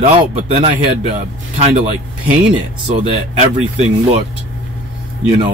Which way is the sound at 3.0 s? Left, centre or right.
Right.